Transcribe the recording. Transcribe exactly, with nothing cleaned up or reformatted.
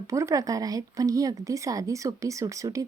भरपूर प्रकार आहेत, पण ही अगदी साधी सोपी सुटसुटीत.